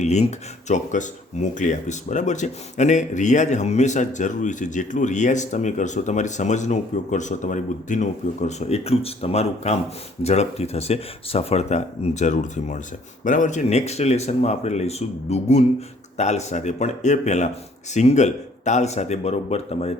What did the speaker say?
Link ચોક્કસ મોકલી આપીશ, બરાબર છે? અને રિયાઝ હંમેશા જરૂરી છે. જેટલું રિયાઝ તમે કરશો, તમારી સમજનો ઉપયોગ કરશો, તમારી બુદ્ધિનો ઉપયોગ કરશો, એટલું જ તમારું કામ ઝડપથી થશે, સફળતા જરૂરથી મળશે, બરાબર છે? નેક્સ્ટ લેસનમાં આપણે લઈશું દુગુન તાલ સાથે, પણ એ પહેલાં સિંગલ તાલ સાથે, બરોબર? તમારે.